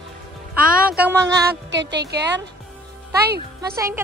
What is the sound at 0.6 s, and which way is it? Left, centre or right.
Speech, right.